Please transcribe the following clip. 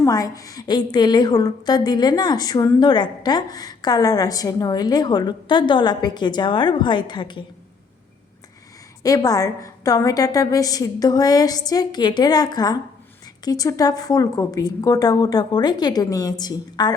সময় এই তেলে হলুদটা দিলে না সুন্দর একটা কালার আসে, নইলে হলুদটা দলা পেকে যাওয়ার ভয় থাকে। এবার টমেটোটা বেশ সিদ্ধ হয়ে এসছে। কেটে রাখা কিছুটা ফুলকপি গোটা গোটা করে কেটে নিয়েছি আর।